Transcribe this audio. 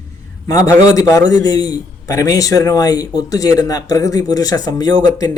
മാ ഭഗവതി പാർവതി ദേവി പരമേശ്വരനുമായി ഒത്തുചേരുന്ന പ്രകൃതി പുരുഷ സംയോഗത്തിന്റെ